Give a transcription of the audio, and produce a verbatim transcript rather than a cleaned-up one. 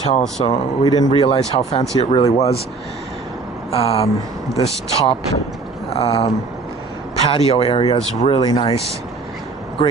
So we didn't realize how fancy it really was. Um, this top um, patio area is really nice. Great.